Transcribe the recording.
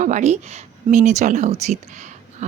সবারই মেনে চলা উচিত।